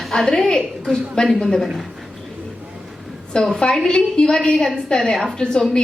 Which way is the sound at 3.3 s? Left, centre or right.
Left.